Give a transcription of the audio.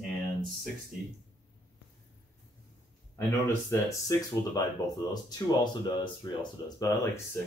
And 60. I noticed that 6 will divide both of those. 2 also does, 3 also does, but I like 6.